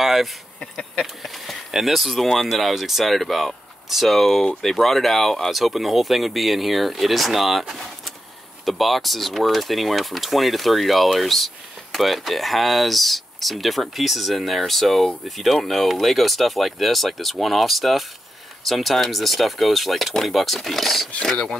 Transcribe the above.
And this was the one that I was excited about. So they brought it out. I was hoping the whole thing would be in here. It is not. The box is worth anywhere from $20 to $30, but it has some different pieces in there. So if you don't know, Lego stuff like this one-off stuff, sometimes this stuff goes for like 20 bucks a piece. It's for the one.